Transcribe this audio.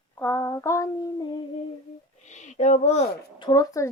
꽉 아니네. 여러분, 졸업사진.